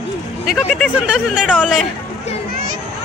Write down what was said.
देखो कितने सुंदर सुंदर डॉल है।